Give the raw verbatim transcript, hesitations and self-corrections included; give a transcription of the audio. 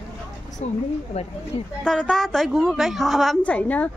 तर तातो है, घुमुक है, हावा पनि छैन।